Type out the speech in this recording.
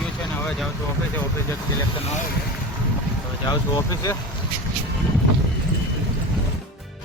છે ને હવે જાઉં છું ઓફિસે. ઓફિસે સિલેક્શન આવે છે, તો જાઉં છું ઓફિસે.